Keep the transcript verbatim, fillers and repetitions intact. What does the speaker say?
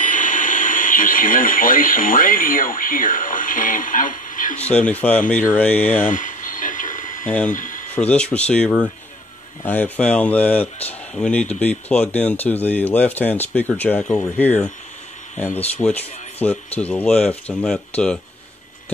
Just came in to play some radio here, or came out to seventy-five meter A M. And for this receiver, I have found that we need to be plugged into the left-hand speaker jack over here and the switch flipped to the left, and that uh,